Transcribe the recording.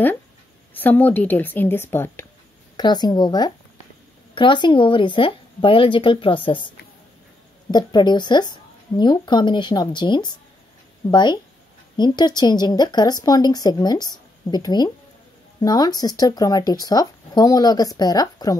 Learn some more details in this part. Crossing over. Crossing over is a biological process that produces new combination of genes by interchanging the corresponding segments between non-sister chromatids of homologous pair of chromosomes.